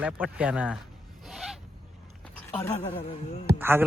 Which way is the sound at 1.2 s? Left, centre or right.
Centre.